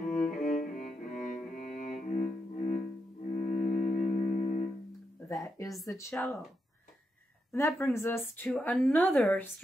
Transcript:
That is the cello. And that brings us to another